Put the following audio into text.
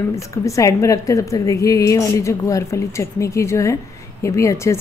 इसको भी साइड में रखते हैं। तब तक देखिए ये वाली जो गुआर फली चटनी की जो है ये भी अच्छे से।